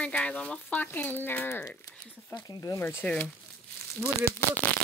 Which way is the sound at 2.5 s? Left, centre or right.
Left.